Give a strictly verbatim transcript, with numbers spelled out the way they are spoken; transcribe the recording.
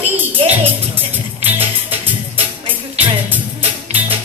E, yay! My good friend.